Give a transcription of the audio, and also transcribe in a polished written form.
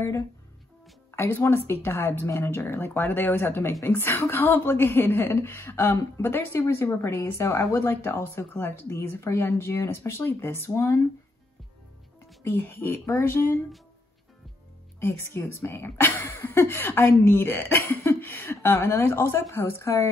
I just want to speak to HYBE's manager. Like, why do they always have to make things so complicated? But they're super, super pretty. So I would like to also collect these for Yeonjun, especially this one, the hate version. Excuse me. I need it. And then there's also postcards.